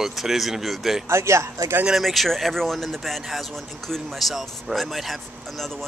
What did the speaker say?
Today's gonna be the day. Yeah, like I'm gonna make sure everyone in the band has one, including myself. Right. I might have another one.